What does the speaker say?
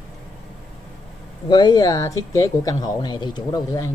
Với thiết kế của căn hộ này thì chủ đầu tư An.